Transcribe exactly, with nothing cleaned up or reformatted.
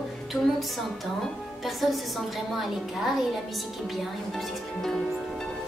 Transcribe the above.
Tout le monde s'entend, personne ne se sent vraiment à l'écart et la musique est bien et on peut s'exprimer comme on veut.